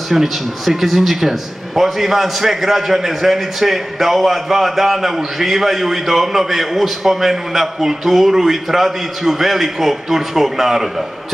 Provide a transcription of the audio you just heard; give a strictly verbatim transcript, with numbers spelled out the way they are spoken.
İçin sekizinci kez. Pozivam sve građane Zenice da ova dva dana uživaju i da obnove uspomenu na kulturu i tradiciju velikog turskog naroda.